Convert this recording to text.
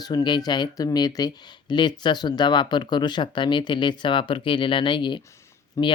बसवून घ्यायचे आहेत. तुम्ही येथे लेसचासुद्धा वापर करू शकता. मी येथे लेसचा वापर केलेला नाही आहे. मी.